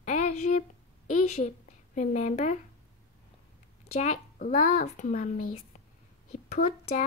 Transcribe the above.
Egypt, remember? Jack loved mummies. He put down.